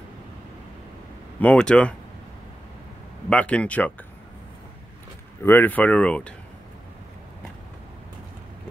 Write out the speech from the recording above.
Motor back in truck, ready for the road.